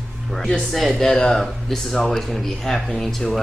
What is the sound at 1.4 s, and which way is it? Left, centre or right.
Speech, centre.